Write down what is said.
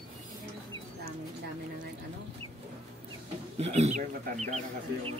Dami, dami na nga ano. Kaya matanda na kasi yung